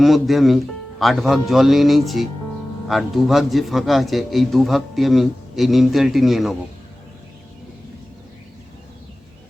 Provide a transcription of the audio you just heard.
মধ্যে আমি 8 ভাগ জল নিয়ে নিয়েছি, আর 2 ভাগ যে ফাঁকা আছে এই 2 ভাগটি আমি এই নিম তেলটি নিয়ে নেব।